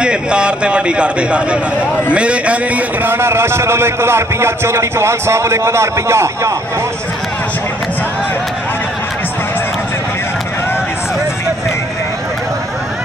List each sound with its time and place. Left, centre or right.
0.0 s a man's voice: centre
3.1 s a man's voice: right